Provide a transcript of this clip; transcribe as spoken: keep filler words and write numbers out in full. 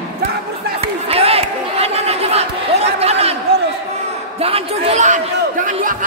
Jangan frustasi. Ayo, kanan aja, Pak. Lurus kanan. Lurus. Jangan cuculan. Jangan dua kali.